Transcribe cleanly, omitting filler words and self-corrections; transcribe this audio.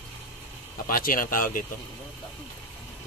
Apache nang tawag dito.